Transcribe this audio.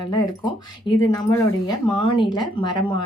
இருக்கும். இது நம்மளுடைய மாநில மரமான.